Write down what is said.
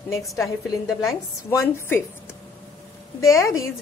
Next आहे fill in the blanks 1/5. There is.